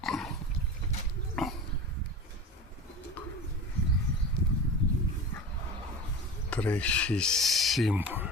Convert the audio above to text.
3, 6, 7.